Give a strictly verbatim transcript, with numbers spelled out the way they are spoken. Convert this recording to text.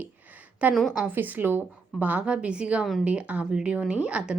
తను ఆఫీస్లో బాగా బిజీగా ఉండి ఆ వీడియోని అతను.